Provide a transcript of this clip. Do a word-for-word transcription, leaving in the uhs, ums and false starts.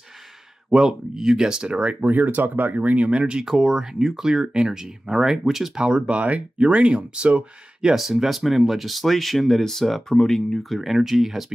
Well, you guessed it, all right? We're here to talk about Uranium Energy Corp, nuclear energy, all right, which is powered by uranium. So yes, investment in legislation that is uh, promoting nuclear energy has